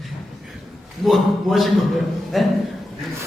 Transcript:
뭐 하실 거예요? 네?